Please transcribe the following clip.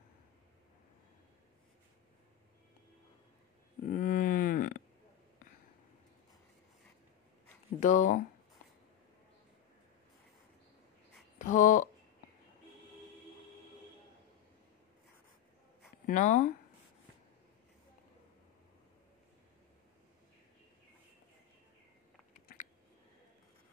Do, dho, no.